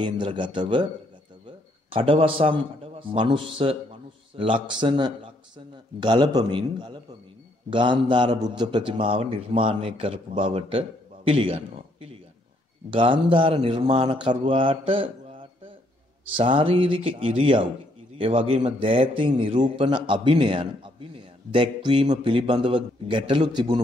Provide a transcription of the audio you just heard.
කේන්ද්‍රගතව කඩවසම් මනුස්ස ලක්ෂණ ගලපමින් ගාන්ධාර බුද්ධ ප්‍රතිමාව නිර්මාණය කරපු බවට පිළිගන්නවා. ගාන්ධාර නිර්මාණකරුවාට ශාරීරික ඉරියව්, ඒ වගේම දෑතින් නිරූපණ අභිනයන් දැක්වීම පිළිබඳව ගැටලු තිබුණු.